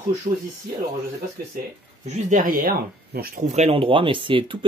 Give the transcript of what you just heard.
Autre chose ici, alors je sais pas ce que c'est. Juste derrière, bon, je trouverai l'endroit, mais c'est tout petit.